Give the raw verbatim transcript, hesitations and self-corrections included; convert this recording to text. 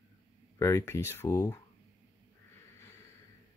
Very peaceful.